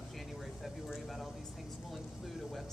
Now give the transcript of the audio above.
January, February about all these things. We'll include a website.